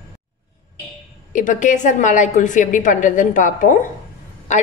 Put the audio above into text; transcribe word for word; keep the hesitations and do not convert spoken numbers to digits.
இப்போ கேசர் மலாய் குல்ஃபி எப்படி பண்ணுறதுன்னு பார்ப்போம்.